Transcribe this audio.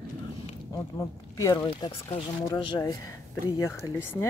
Вот мы первый, так скажем, урожай приехали снять.